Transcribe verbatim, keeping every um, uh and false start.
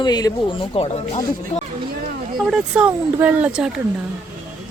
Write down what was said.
വെയിൽ പോകുന്നു, കോട വരുന്നു. അതൊക്കെ അവിടെ സൗണ്ട് വെള്ളച്ചാട്ടം ഉണ്ടോ?